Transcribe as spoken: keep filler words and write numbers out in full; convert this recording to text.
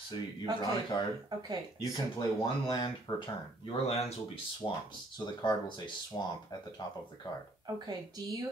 So you, you've drawn a card. Okay. You can play one land per turn. Your lands will be swamps, so the card will say swamp at the top of the card. Okay, do you